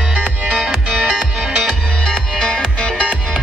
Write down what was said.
(no speech)